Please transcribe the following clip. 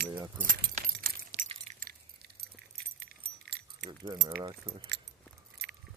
Jakoś. Jedziemy jakoś.